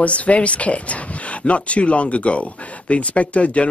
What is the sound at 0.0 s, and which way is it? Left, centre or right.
A man's voice, left.